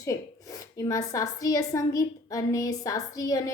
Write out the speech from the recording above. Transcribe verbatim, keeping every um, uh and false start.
છે. એમાં શાસ્ત્રીય સંગીત અને શાસ્ત્રીય અને.